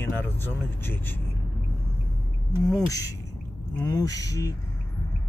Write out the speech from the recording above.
Nienarodzonych dzieci musi.